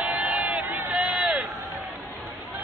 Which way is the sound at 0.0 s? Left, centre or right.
Right.